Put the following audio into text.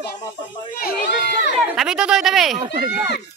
Tabi, Totoy, tabi.